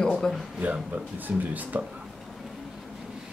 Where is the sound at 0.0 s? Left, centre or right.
Centre.